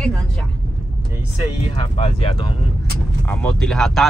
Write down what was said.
Chegando já. É isso aí, rapaziada. Vamos... A moto dele já tá